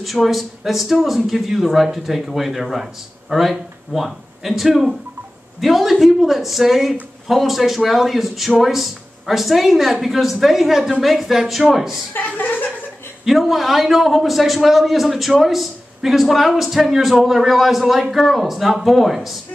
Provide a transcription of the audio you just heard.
Choice, that still doesn't give you the right to take away their rights. All right? One. And two, the only people that say homosexuality is a choice are saying that because they had to make that choice. You know why I know homosexuality isn't a choice? Because when I was 10 years old, I realized I liked girls, not boys.